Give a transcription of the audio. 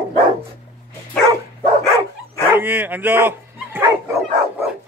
조용히 앉아.